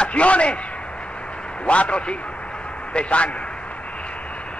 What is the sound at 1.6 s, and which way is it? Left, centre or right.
A man's voice, left.